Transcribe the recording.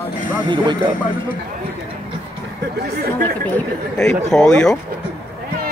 You need to wake up. I smell like a baby. Hey, Paulio.